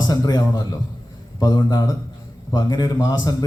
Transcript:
Entry ആവണമല്ലോ. അപ്പോൾ അതുകൊണ്ടാണ്. അപ്പോൾ അങ്ങനെ ഒരു മാസ് എൻട്രി.